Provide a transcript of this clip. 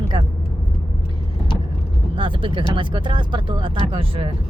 На зупинках громадського транспорту, а також.